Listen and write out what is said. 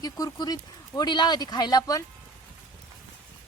की कुरकुरीत ओढी लागते खायला पण.